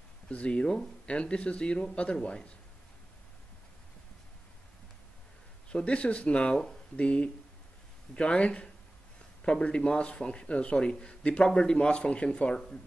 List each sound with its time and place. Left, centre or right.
0.3 s speech: left
5.7 s speech: left